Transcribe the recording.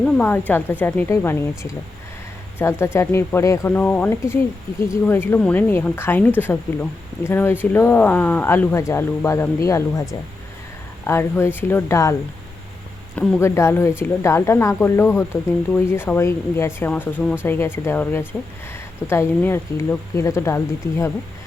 মা ওই চালতা চাটনিটাই বানিয়েছিল। চালতা চাটনির পরে এখনও অনেক কিছুই কী কী কী হয়েছিল মনে নেই, এখন খাইনি তো সবগুলো। এখানে হয়েছিল আলু ভাজা, আলু বাদাম দিয়ে আলু ভাজা, আর হয়েছিল ডাল, মুগের ডাল হয়েছিল। ডালটা না করলেও হতো, কিন্তু ওই যে সবাই গেছে, আমার শ্বশুরমশাই গেছে, দেওর গেছে, তো তাই জন্যই আর কি, লোক গেলে তো ডাল দিতেই হবে।